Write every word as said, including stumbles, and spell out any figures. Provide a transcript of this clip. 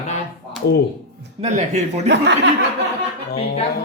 ได้ โอ้ นั่นแหละเหตุผลที่กูตี ปีกลาง